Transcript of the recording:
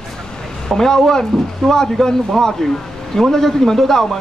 我们要问都发局跟文化局，请问这就是你们对待我们？